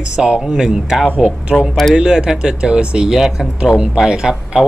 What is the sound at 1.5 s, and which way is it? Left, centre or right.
Speech, centre.